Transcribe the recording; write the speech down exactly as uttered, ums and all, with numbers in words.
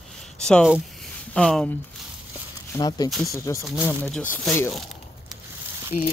So, um, and I think this is just a limb that just fell. Yeah.